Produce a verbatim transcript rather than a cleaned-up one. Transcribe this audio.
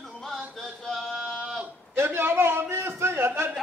Èmi Ọlọ́run ní sèyàn lẹ́ni.